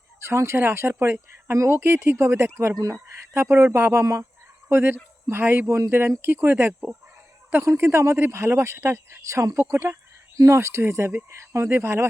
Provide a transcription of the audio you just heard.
সংসারে আসার পরে আমি ওকেই ঠিকভাবে দেখতে পারবো না, তারপর ওর বাবা মা, ওদের ভাই বোনদের আমি কী করে দেখব? তখন কিন্তু আমাদের এই ভালোবাসাটা, সম্পর্কটা নষ্ট হয়ে যাবে। আমাদের ভালোবাসা।